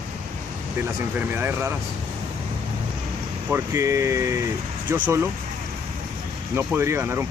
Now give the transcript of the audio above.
De las enfermedades raras, porque yo solo no podría ganar un